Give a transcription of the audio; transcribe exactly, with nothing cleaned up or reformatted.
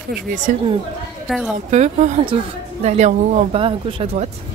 Je vais essayer de me perdre un peu, d'aller en haut, en bas, à gauche, à droite.